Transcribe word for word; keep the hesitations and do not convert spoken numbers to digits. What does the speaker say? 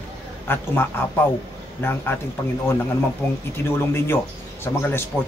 At umaapaw ng ating Panginoon ng anuman pong itinulong ninyo sa mga less.